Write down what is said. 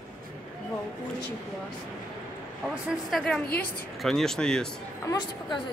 Вау, очень классно. А у вас Инстаграм есть? Конечно, есть. А можете показать?